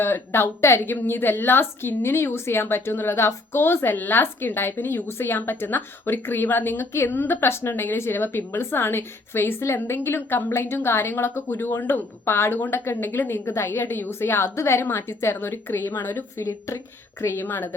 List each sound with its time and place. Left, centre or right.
0.0 s a woman's voice: left